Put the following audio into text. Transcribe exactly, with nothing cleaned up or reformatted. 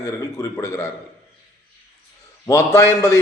அறிஞர்கள் குறிப்பிடுகிறார்கள். முவத்தா என்பதை.